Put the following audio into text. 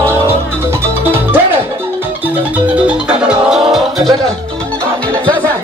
Twende. Twende. Sasa.